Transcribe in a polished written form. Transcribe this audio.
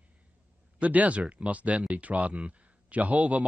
The desert must then be trodden. Jehovah.